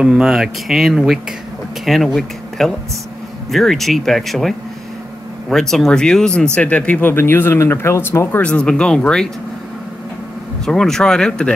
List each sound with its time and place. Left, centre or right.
0.0 s speech: centre; by 8.4 s left
8.4 s speech: centre
10.6 s speech: centre